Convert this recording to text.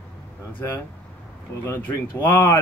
You know what I'm saying? So we're gonna drink to all.